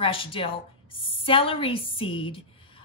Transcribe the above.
Fresh dill, celery seed.